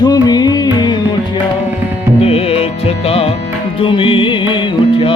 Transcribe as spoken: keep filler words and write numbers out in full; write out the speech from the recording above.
ઝૂમી ઉઠ્યા, તે છતાં ઝૂમી ઉઠ્યા.